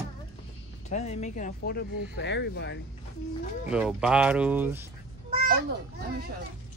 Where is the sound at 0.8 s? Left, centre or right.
Centre.